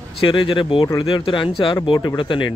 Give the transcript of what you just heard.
ചെറിയ ചെറിയ ബോട്ടുകൾ, ഇതേപോലത്തെ ഒരു 5-6 ബോട്ട് ഇവിടെ തന്നെ ഉണ്ട്.